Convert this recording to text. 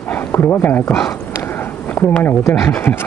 来るわけないか。車には会うてないもんな。